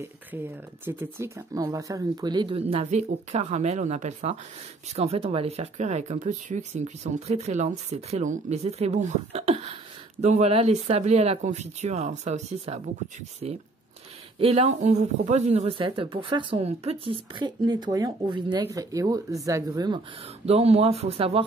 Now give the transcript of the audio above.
Très diététique, mais on va faire une poêlée de navets au caramel, on appelle ça, puisqu'en fait on va les faire cuire avec un peu de sucre. C'est une cuisson très très lente, c'est très long, mais c'est très bon. Donc voilà, les sablés à la confiture, alors ça aussi ça a beaucoup de succès. Et là, on vous propose une recette pour faire son petit spray nettoyant au vinaigre et aux agrumes. Donc moi, faut savoir